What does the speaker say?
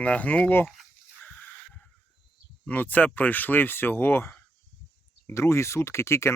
Нагнуло. Ну, це пройшли всього другі сутки тільки.